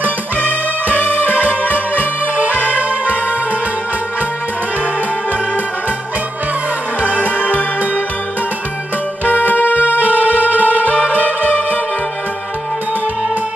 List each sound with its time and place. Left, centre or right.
0.9 s music: left
7.3 s music: left
9.2 s music: left
9.9 s music: right